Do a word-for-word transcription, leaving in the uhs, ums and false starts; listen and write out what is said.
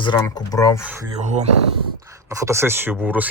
Зранку брав його на фотосесію, був.